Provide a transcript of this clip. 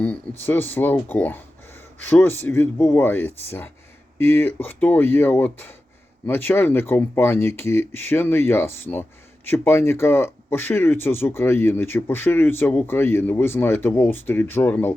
Це Славко. Щось відбувається. І хто є от начальником паніки, ще не ясно. Чи паніка поширюється з України, чи поширюється в Україну. Ви знаєте, Wall Street Journal.